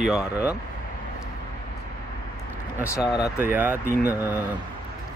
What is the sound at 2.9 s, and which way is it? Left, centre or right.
Speech, centre.